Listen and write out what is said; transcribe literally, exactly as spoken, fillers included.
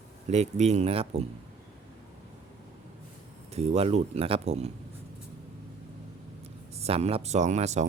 เลขวิ่งนะครับผม ถือว่าหลุดนะครับผม สำหรับ สอง มา สอง